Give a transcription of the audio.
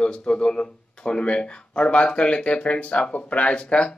दोस्तों दोनों फोन में। और बात कर लेते हैं फ्रेंड्स आपको प्राइस का।